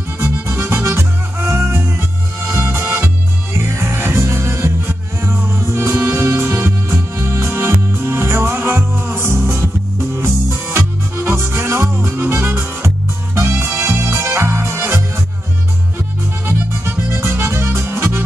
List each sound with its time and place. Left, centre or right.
0.2 s music: right
3.5 s music: right
16.4 s music: right